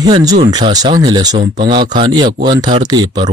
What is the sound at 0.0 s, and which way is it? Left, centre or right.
Speech, centre.